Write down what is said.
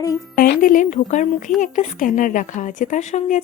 আর এই প্যান্ডেলে ঢোকার মুখেই একটা স্ক্যানার রাখা আছে, তার সঙ্গে।